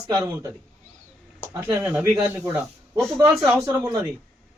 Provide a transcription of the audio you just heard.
ఆస్కారం ఉంటుంది. అట్లనే నబీ గారిని కూడా ఒప్పుకోవాల్సిన అవసరం ఉన్నది.